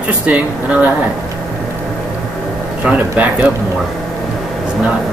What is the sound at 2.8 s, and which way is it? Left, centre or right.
Speech, centre.